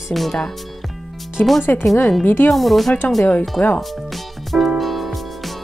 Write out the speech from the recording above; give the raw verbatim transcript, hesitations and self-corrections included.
있습니다. 기본 세팅은 medium으로 설정되어 있고요.